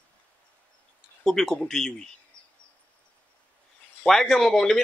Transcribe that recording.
Ubbil ko buntu yiw yi. Waaye gis nga moom li muy.